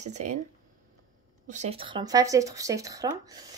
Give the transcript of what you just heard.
Zit erin. Of 70 gram. 75 of 70 gram.